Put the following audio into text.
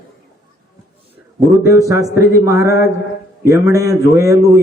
ગુરુદેવ શાસ્ત્રીજી મહારાજ એમણે જોયેલું.